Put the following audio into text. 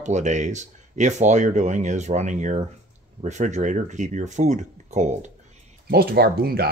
Couple of days if all you're doing is running your refrigerator to keep your food cold. Most of our Boonedox